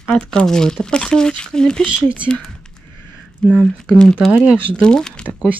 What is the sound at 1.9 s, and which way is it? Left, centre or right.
Speech, right.